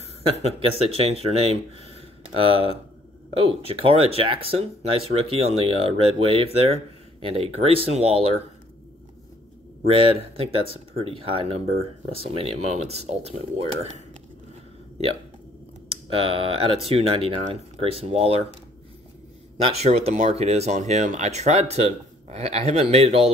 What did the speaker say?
I guess they changed their name. Oh, Jakara Jackson. Nice rookie on the red wave there. And a Grayson Waller. Red. I think that's a pretty high number. WrestleMania Moments, Ultimate Warrior. Yep. Out of 299, Grayson Waller. Not sure what the market is on him. I tried to... I haven't made it all the